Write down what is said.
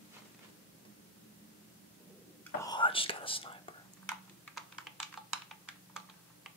Oh, I just got a sniper.